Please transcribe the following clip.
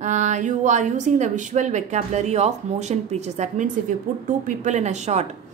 You are using the visual vocabulary of motion pictures. That means if you put two people in a shot,